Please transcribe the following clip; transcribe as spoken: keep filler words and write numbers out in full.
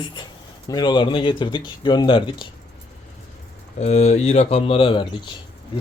Milolarını getirdik, gönderdik. Ee, iyi rakamlara verdik.